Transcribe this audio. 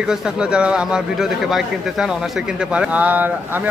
Request থাকলো, যারা আমার ভিডিও দেখে বাইক কিনতে চান অনায়াসে কিনতে পারে। আর আমি